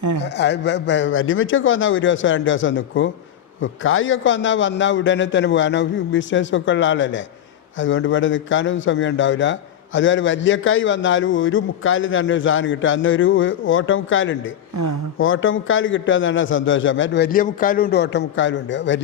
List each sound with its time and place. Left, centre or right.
0.2 s a man's voice: left